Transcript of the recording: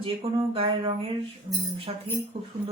যে কোনো গায়ের রঙের সাথেই খুব সুন্দর।